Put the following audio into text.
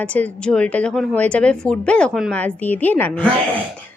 মাছের ঝোলটা যখন হয়ে যাবে, ফুটবে, তখন মাছ দিয়ে দিয়ে নামিয়ে দেবো।